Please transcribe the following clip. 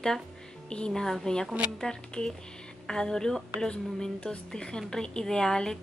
Y nada, os venía a comentar que adoro los momentos de Henry y de Alec.